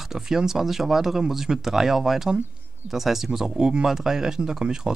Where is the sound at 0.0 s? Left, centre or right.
Centre.